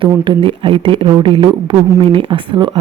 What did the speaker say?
ఉంటుంది. అయితే రౌడీలు భూమిని అస్సలు